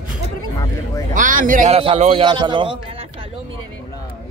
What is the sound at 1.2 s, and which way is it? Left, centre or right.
A man's voice, right.